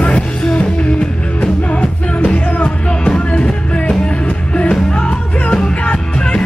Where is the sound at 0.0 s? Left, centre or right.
Left.